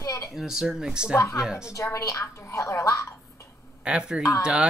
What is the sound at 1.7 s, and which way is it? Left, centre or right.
A woman's voice, left.